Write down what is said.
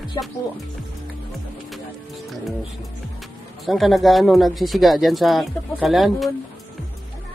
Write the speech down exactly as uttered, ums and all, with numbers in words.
Siya po. Seryoso. Saan ka nag-ano, nagsisiga? Diyan sa Dito po sa Kalan? Tugon.